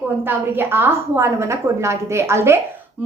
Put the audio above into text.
ಅಂತ ಅವರಿಗೆ ಆಹ್ವಾನವನ್ನ ಕೊಡಲಾಗಿದೆ. ಅಲ್ಲದೆ.